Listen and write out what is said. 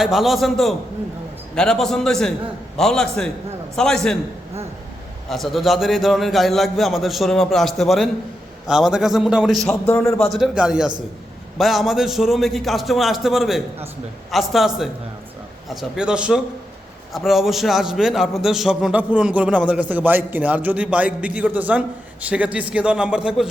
ভাই, ভালো আছেন তো? গাড়িটা পছন্দ হয়েছে? হ্যাঁ। ভালো লাগছে? হ্যাঁ, ভালো। চালাইছেন? হ্যাঁ। আচ্ছা, তো যাদের এই ধরনের গাড়ি লাগবে আমাদের শোরুমে আপনারা আসতে পারেন। আমাদের কাছে মোটামুটি সব ধরনের বাজেটের গাড়ি আছে। ভাই, আমাদের শোরুমে কি কাস্টমার আসতে পারবে? আসবে। আস্থা আছে? হ্যাঁ, আচ্ছা। আচ্ছা, প্রিয় দর্শক, আপনারা অবশ্যই আসবেন, আপনাদের স্বপ্নটা পূরণ করবেন আমাদের কাছ থেকে বাইক কিনে। আর যদি বাইক বিক্রি করতে চান সেক্ষেত্রে স্ক্রিনে দেওয়ার নাম্বার থাকবে।